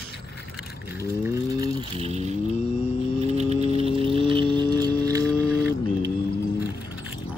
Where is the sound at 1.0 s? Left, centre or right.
Centre.